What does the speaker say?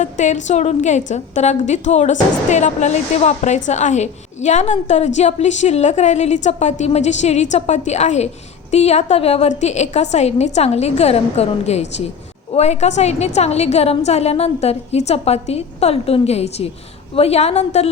तेल सोडून घ्यायचं. तर अगदी थोडंसंच तेल आपल्याला इथे वापरायचं आहे. यानंतर जी आपली शिल्लक राहिलेली चपाती म्हणजे शिळी चपाती आहे ती या तव्यावरती एका साईडने चांगली गरम करून घ्यायची व एका साईडने चांगली गरम झाल्यानंतर ही चपाती पलटून घ्यायची व यानंतर.